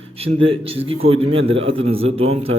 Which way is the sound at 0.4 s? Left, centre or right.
Right.